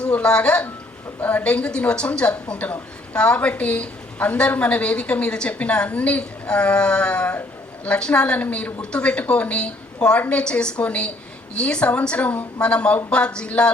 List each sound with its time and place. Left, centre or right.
0.0 s a woman's voice: centre